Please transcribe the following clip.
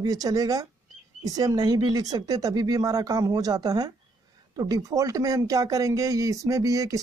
ये चलेगा। इसे हम नहीं भी लिख सकते तभी भी हमारा काम हो जाता है। तो डिफ़ॉल्ट में हम क्या करेंगे, ये इसमें भी एक।